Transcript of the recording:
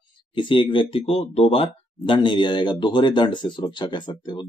किसी एक व्यक्ति को दो बार दंड नहीं दिया जाएगा, दोहरे दंड से सुरक्षा कह सकते हो।